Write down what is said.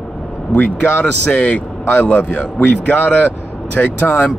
We got to say, I love you. We've got to take time.